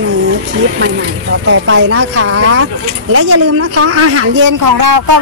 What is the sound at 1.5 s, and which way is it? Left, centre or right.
Speech, right.